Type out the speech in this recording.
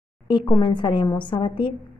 Y comenzaremos a batir.